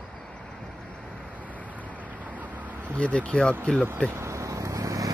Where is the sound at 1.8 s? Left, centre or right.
Right.